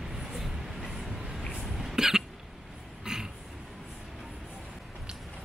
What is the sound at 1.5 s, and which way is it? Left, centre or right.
Throat clearing, centre.